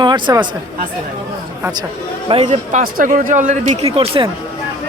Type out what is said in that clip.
WhatsApp আছে? আছে ভাই। আচ্ছা ভাই, এই যে 5টা গরু যে অলরেডি বিক্রি করছেন,